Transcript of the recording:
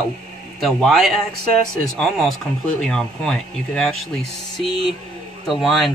The y-axis is almost completely on point. You could actually see the line.